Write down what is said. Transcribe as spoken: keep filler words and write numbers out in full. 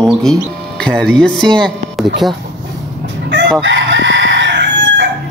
की खैरियत से हैं। देखा। हाँ।